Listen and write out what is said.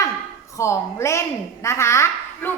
ของเล่นนะคะ รูป